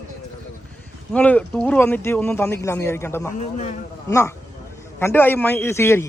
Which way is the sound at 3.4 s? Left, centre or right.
Left.